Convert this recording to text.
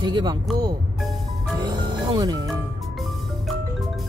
되게 많고 조용하네.